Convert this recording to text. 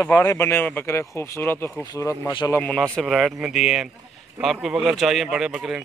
बाड़े बने हुए बकरे खूबसूरत और खूबसूरत माशाल्लाह मुनासिब रेट में दिए हैं। आपको अगर चाहिए बड़े बकरे।